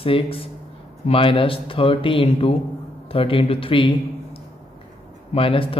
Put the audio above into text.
6 minus 30 into 30 into 3 minus.